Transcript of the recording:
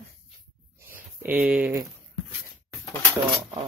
E questo.